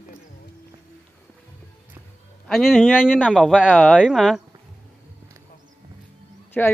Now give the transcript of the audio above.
Anh ấy hình như anh ấy làm bảo vệ ở ấy mà. Chứ anh.